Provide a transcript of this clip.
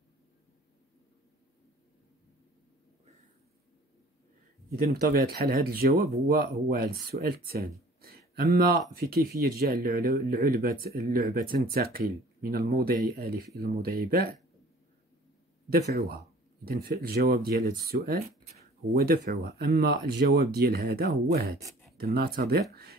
إذا بطبيعة الحال هذا الجواب هو على السؤال الثاني. أما في كيفية جعل اللعبة تنتقل من الموضع ألف إلى الموضع باء، دفعها. إذا الجواب ديال هذا السؤال هو دفعها. أما الجواب ديال هذا هو هذا. إذا نعتذر.